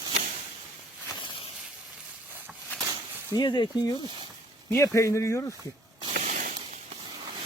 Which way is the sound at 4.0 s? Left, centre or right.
Right.